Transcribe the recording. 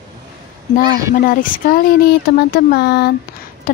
Nah, menarik sekali nih teman-teman.